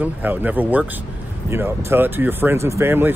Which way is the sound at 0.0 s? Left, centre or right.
Right.